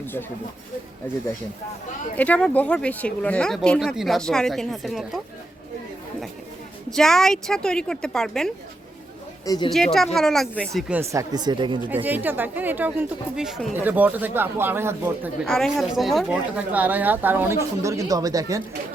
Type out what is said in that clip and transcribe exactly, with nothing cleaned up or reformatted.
শুধু এই যে দেখেন। এটা আবার বহর বেশি এগুলো না? তিন হ্যাঁ, এটা বহরটা তিন হাত প্লাস হাত বহর থাকতেছে সাড়ে তিন হাতের এটা। মতো। দেখেন, যা ইচ্ছা তৈরি করতে পারবেন, এই যে যেটা ভালো লাগবে। সিকোয়েন্স থাকতেছে এটা কিন্তু দেখেন। এই যে এইটা দেখেন, এটাও কিন্তু খুবই সুন্দর। এটা বড়টা থাকবে আপু আড়াই হাত বড় থাকবে এটা, আড়াই হাত বুঝতে পারছেন? এটা বহর। বড়টা থাকবে আড়াই হাত, আর অনেক সুন্দর কিন্তু হবে দেখেন।